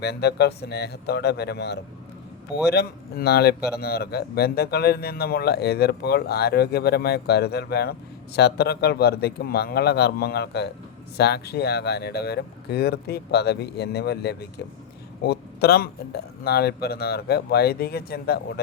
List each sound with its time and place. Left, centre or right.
0.0 s speech: left